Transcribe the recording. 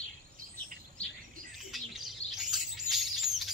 (no speech)